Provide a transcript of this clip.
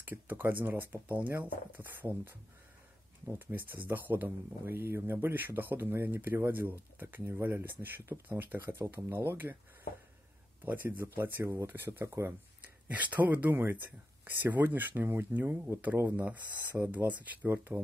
Только один раз пополнял этот фонд, ну, вот вместе с доходом. И у меня были еще доходы, но я не переводил, вот так они валялись на счету, потому что я хотел там налоги платить, заплатил, вот и все такое. И что вы думаете? К сегодняшнему дню, вот ровно с 24